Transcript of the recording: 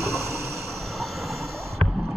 (no speech)